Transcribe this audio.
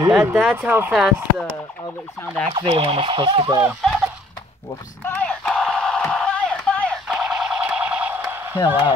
That's how fast the other sound activated one is supposed to go. Whoops. Yeah, wow.